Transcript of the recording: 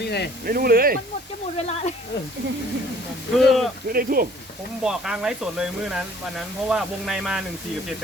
ไม่รู้เลย มันหมดจะหมดเวลาเลย คือ คือเลขทูบ ผมบอกกลางไลฟ์สดเลยมื้อนั้นวันนั้นเพราะว่าวงในมา14กับ7